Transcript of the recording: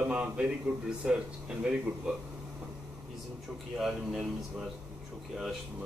Very good research and very good work. Bizim çok iyi alimlerimiz var, çok iyi araştırma.